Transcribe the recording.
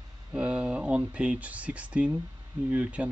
On page 16 you can